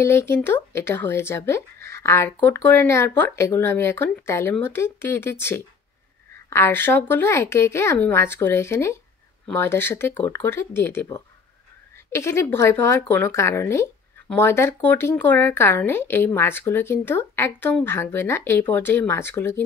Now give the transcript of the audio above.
নিলেই কিন্তু এটা হয়ে যাবে। আর কোট করে নেওয়ার পর এগুলো আমি এখন তেলের মধ্যে দিয়ে দিচ্ছি। আর সবগুলো একে একে আমি মাছগুলো এখানে ময়দার সাথে কোট করে দিয়ে দেব। এখানে ভয় পাওয়ার কোনো কারণ নেই, ময়দার কোটিং করার কারণে এই মাছগুলো কিন্তু একদম ভাঙবে না। এই পর্যায়ে মাছগুলো কিন্তু।